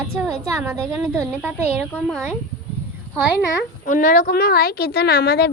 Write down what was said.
আচ্ছা হয়েছে। আমাদের এখানে ধনে পাতা এরকম হয়, হয় না, অন্যরকমও হয়, কিন্তু না আমাদের।